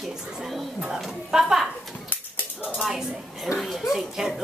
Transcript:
Papá. Váyase.